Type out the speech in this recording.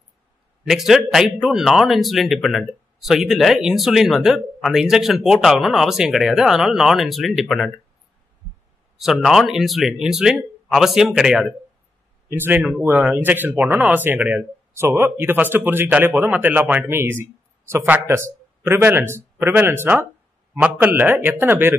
Next type 2 நான் insulin depend. So இதுல insulin வந்து அந்த இன்ஜெக்ஷன் போட்டாகணும்னு அவசியம் கிடையாது, அதனால நான் insulin depend. So நான் இன்சுலின், இன்சுலின் அவசியம் கிடையாது, இன்சுலின் இன்ஜெக்ஷன் போடணும்னு அவசியம் கிடையாது. ஸோ இது ஃபர்ஸ்ட் புரிஞ்சுக்கிட்டாலே போதும், மற்ற எல்லா பாயிண்ட்டுமே easy. So factors, prevalence. ப்ரிவேலன்ஸ்னா மக்கள்ல எத்தனை பேர்.